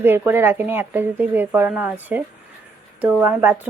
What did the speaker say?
বের করে রাখিনি, একটা জুতোই বের করানো আছে। তো আমি বাথরুম।